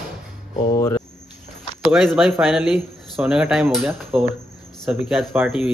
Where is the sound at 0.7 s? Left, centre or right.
Centre.